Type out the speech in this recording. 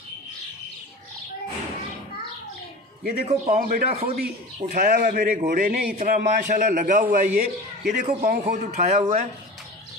ये देखो पाँव बेटा खुद ही उठाया हुआ है मेरे घोड़े ने, इतना माशाल्लाह लगा हुआ है ये। देखो पाँव खुद उठाया हुआ है।